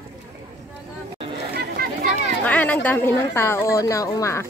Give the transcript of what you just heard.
Ayan, ang dami ng tao na umaakyat.